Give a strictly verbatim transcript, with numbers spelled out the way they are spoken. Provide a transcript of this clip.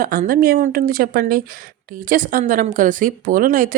అందం ఏముంటుంది చెప్పండి. టీచర్స్ అందరం కలిసి పూలనైతే.